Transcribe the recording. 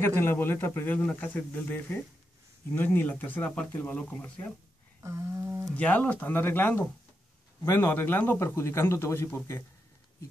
Fíjate en la boleta predial de una casa del DF y no es ni la tercera parte del valor comercial. Ah. Ya lo están arreglando. Bueno, arreglando, perjudicando, te voy a decir por qué. Y